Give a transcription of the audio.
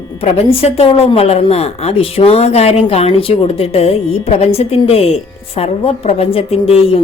പ്രപഞ്ചത്തോളം വളർന്ന ആ വിശ്വാകാരം കാണിച്ചു കൊടുത്തിട്ട് ഈ പ്രപഞ്ചത്തിന്റെ സർവപ്രപഞ്ചത്തിന്റെയും